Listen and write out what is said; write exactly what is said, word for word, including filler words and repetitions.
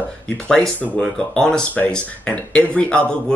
You place the worker on a space and every other worker